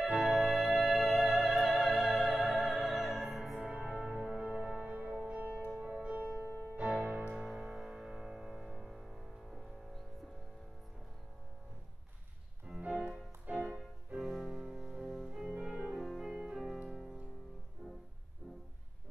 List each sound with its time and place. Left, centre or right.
0.2 s music: centre
3.6 s music: centre
7.0 s music: right
7.3 s music: centre
12.6 s music: centre
15.6 s music: centre
16.0 s music: centre